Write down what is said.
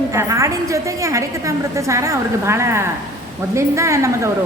ಹಾಡಿನ ಜೊತೆಗೆ ಹರಿಕಥಾಮೃತ ಸಾರ ಅವ್ರಿಗೆ ಭಾಳ ಮೊದಲಿಂದ ನಮಗವರು.